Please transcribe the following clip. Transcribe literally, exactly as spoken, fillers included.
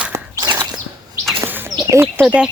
এই তো দেখ।